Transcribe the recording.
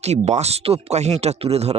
বাস্তব কাহিনীটা তুলে ধরা।